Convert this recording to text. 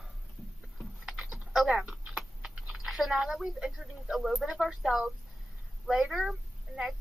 Okay, so now that we've introduced a little bit of ourselves, later next